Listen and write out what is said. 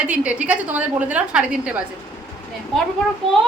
3:30, ঠিক আছে, তোমাদের বলে দিলাম 3:30 বাজে। পর পর পর।